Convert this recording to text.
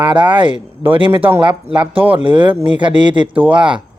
ได้ โดยที่ไม่ต้องรับโทษหรือมีคดีติดตัว